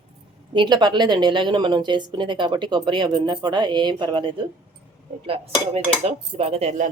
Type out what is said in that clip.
దీంట్లో పర్లేదండి, ఎలాగైనా మనం చేసుకునేదే కాబట్టి కొబ్బరి అవి ఉన్నా కూడా ఏం పర్వాలేదు. ఇట్లా స్టవ్ మీద పెడదాం, ఇది బాగా తెల్లాలి.